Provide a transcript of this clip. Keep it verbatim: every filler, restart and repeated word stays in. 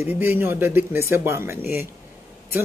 Bibi enye ɔda deaconess ɛbɔ amanneɛ.